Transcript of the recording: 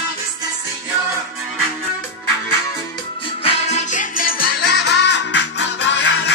Vista, señor. Y toda la gente bailaba.